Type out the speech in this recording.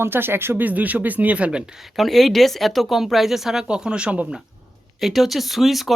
50, 100 piece, 200 piece নিয়ে ফেলবেন, কারণ এই ড্রেস এত কম প্রাইসে ছাড়া কখনো সম্ভব না। এটা হচ্ছে সুইস।